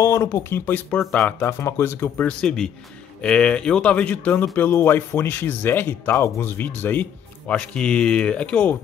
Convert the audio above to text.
Um pouquinho para exportar, tá? Foi uma coisa que eu percebi. Eu tava editando pelo iPhone XR, tá? Alguns vídeos aí. Eu acho que é que eu